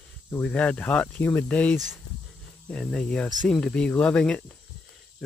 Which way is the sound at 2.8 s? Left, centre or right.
Centre.